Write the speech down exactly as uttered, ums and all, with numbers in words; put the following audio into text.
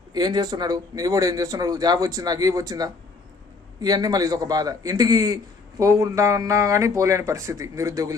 ఏం చేస్తున్నాడు, నీ కూడా ఏం చేస్తున్నాడు, జాబ్ వచ్చిందా, గీబ్ వచ్చిందా, ఇవన్నీ మళ్ళీ ఇది ఒక బాధ. ఇంటికి పోకుండా ఉన్నా కానీ పోలేని పరిస్థితి నిరుద్యోగులు.